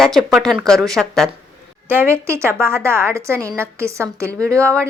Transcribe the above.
त्याचे पठण करू शकतात. त्या व्यक्तीच्या बाधा अडचणी नक्कीच संपतील. व्हिडिओ आवडला.